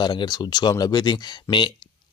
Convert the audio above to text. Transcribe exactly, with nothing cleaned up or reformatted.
තරඟයට සුදුසුකම් ලැබුවේ. ඉතින් මේ